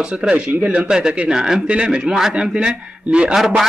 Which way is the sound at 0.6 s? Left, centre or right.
Right.